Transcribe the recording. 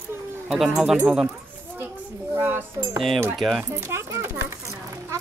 Hold on, hold on, hold on. Sticks and grass and There we go.